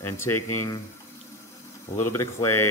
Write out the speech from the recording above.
And taking a little bit of clay.